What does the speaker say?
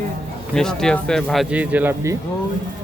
মিষ্টি আছে, ভাজি, জিলাপি।